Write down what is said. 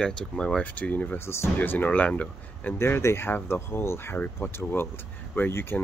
I took my wife to Universal Studios in Orlando, and there they have the whole Harry Potter world where you can